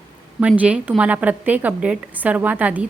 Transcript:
म्हणजे तुम्हाला प्रत्येक अपडेट सर्वात आधी.